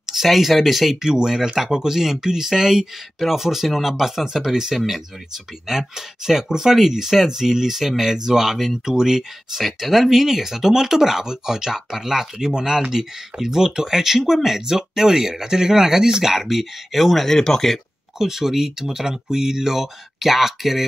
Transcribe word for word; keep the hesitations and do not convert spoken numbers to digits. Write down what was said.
sei sarebbe sei più, in realtà qualcosina in più di sei, però forse non abbastanza per il sei e mezzo Rizzo Pin, eh? sei a Kourfalidis, sei a Zilli, sei e mezzo a Venturi, sette ad Alvini, che è stato molto bravo. Ho già parlato di Monaldi, il voto è cinque e mezzo. Devo dire, la telecronaca di Sgarbi è una delle poche col suo ritmo tranquillo, chiacchiere,